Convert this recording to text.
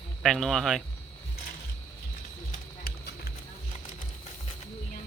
แป้งนัวเฮ้ย